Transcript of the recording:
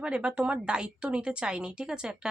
পারে, বা তোমার দায়িত্ব নিতে চায়নি, ঠিক আছে? একটা।